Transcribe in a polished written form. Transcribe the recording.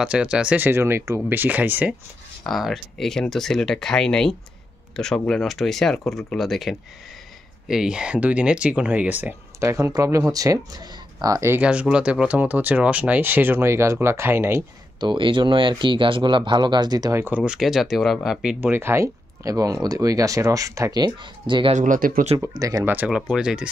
বাচ্চা কাচ্চা আছে সেজন্য একটু বেশি খাইছে। আর এখানে তো ছেলেটা খাই নাই, তো সবগুলো নষ্ট হয়েছে। আর খরগোশগুলো দেখেন এই 2 দিনে চিকন হয়ে গেছে। তো এখন প্রবলেম হচ্ছে এই ঘাসগুলোতে প্রথমত হচ্ছে রস নাই, সেজন্য এই ঘাসগুলো খাই নাই। তো এই জন্যই আর কি ঘাসগুলা ভালো ঘাস দিতে হয় খরগোশকে, যাতে ওরা পেট ভরে খায় এবং ওই ঘাসে রস থাকে। যে ঘাসগুলোতে প্রচুর, দেখেন বাচ্চাগুলো পড়ে যাইতেছে।